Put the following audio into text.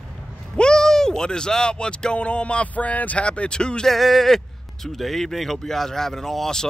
Woo! What is up? What's going on, my friends? Happy Tuesday. Tuesday evening. Hope you guys are having an awesome